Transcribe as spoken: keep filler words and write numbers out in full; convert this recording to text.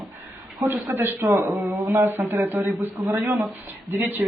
Хочу сказати, що е, у нас на території Буського району двічі.